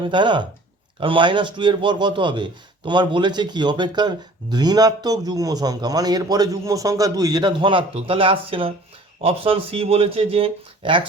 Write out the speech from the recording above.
তাই না? কারণ -2 এর পর কত হবে? তোমার বলেছে কি অপেক্ষার ঋণাত্মক যুগ্ম সংখ্যা, মানে এরপরে যুগ্ম সংখ্যা 2, যেটা ধনাত্মক, তাহলে আসছে না। অপশান সি বলেছে যে এক।